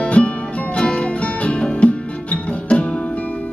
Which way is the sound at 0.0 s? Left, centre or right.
Left.